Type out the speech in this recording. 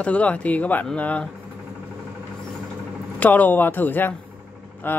Thứ rồi thì các bạn cho đồ vào thử xem.